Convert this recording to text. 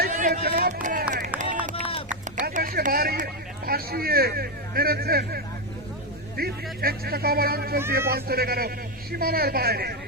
বাতাসে ভারী ভাসিয়ে মেরেছেন, deep extra cover অঞ্চল দিয়ে বল চলে গেল সীমানার বাইরে।